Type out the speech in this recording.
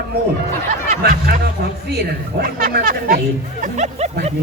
หมู่ มักเขาเอาของฟรีนั่น โอ้ย บ่มักจังได๋ บัดนี